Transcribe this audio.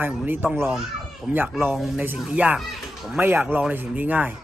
ของผมนี่ต้องลอง ผมอยากลองในสิ่งที่ยาก ผมไม่อยากลองในสิ่งที่ง่าย